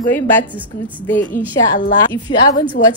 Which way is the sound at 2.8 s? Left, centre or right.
Left.